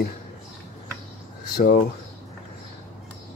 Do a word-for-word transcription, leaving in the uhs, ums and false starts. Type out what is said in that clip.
So.